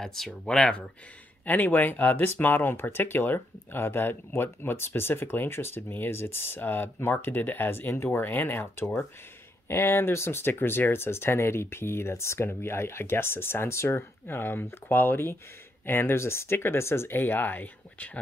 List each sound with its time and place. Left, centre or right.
0.0 s speech: centre
1.4 s speech: left